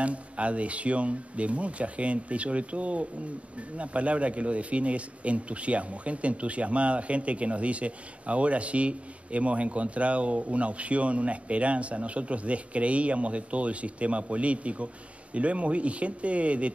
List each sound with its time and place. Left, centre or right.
0.0 s speech: right